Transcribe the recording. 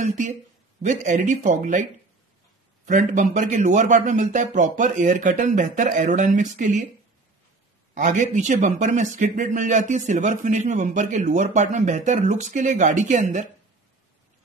मिलती है with LED fog light. Front bumper के लोअर पार्ट में मिलता है proper air curtain बेहतर एरोडायनेमिक्स के लिए। आगे पीछे बम्पर में स्किड प्लेट मिल जाती है सिल्वर फिनिश में बम्पर के लोअर पार्ट में बेहतर लुक्स के लिए गाड़ी के अंदर।